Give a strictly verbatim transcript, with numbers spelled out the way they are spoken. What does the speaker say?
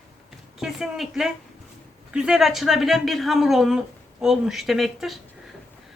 Kesinlikle güzel açılabilen bir hamur olmuş demektir.